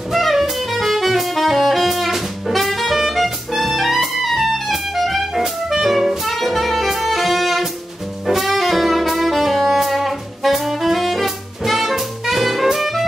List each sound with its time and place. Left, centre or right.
0.1 s saxophone: centre